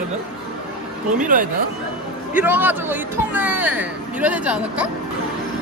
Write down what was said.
더 밀어야 되나? 밀어가지고 이 통을 밀어야 되지 않을까?